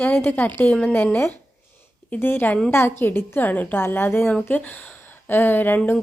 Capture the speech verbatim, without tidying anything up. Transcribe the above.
ഞാനിത് കട്ട് ചെയ്യുമ്പം തന്നെ ഇത് രണ്ടാക്കി എടുക്കുകയാണ് കേട്ടോ. അല്ലാതെ നമുക്ക് രണ്ടും.